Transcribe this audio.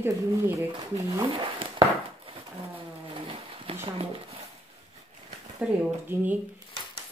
Ad unire qui diciamo tre ordini.